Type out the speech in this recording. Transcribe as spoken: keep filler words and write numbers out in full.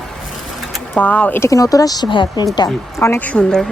Wow, এটা কি নতুন আসছে ভাইয়া প্রিন্টটা? অনেক সুন্দর।